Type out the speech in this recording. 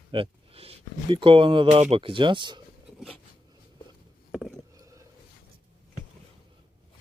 Evet. Bir kovana daha bakacağız.